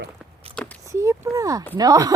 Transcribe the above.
Zebra. No.